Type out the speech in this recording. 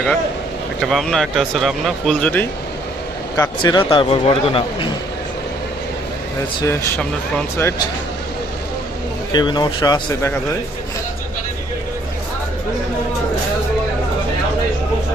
একটা বামনা, একটা হচ্ছে রামনা, ফুলঝুরি, কাকচিরা, তারপর বরগুনা। হচ্ছে সামনের front side, cabin অবশ্য আছে দেখা যায়।